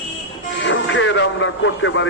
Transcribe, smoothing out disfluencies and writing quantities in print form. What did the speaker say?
সুখের আমরা করতে পারি।